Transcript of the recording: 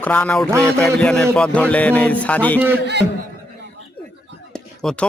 Run out হয়ে প্যাভিলিয়নের পথ ধরলেন এই সাদিক। প্রথম।